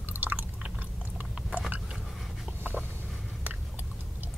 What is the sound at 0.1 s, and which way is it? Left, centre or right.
Chewing, right.